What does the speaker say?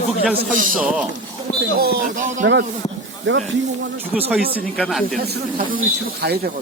그냥 서 있어. 내가 빈 공간을 주고 서 있으니까 안 되는 거야. 자기 위치로 가야 되거든.